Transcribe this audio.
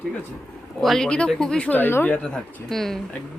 ঠিক আছে? কোয়ালিটি তো খুবই সুন্দর। দেওয়াটা থাকছে। একদম।